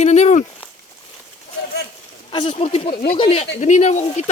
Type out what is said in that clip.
Na ni ron. Asas 44. Mo gani ganina wa ko kita.